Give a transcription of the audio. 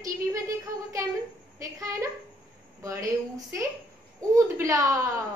TV में देखा होगा कैमल, देखा है ना? बड़े ऊ से ऊदबिलाव।